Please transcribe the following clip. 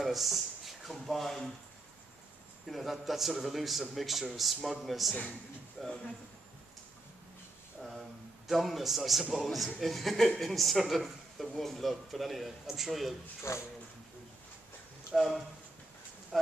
Of combine, you know, that sort of elusive mixture of smugness and dumbness, I suppose, in sort of the one look. But anyway, I'm sure you'll draw your own conclusion.